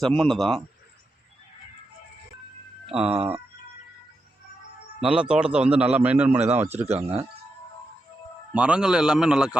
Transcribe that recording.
செம்மண் தான். நல்ல தோட்டத்தை வந்து நல்லா மெயின்டைன் பண்ணி தான் வச்சுருக்காங்க. மரங்கள் எல்லாமே நல்லா.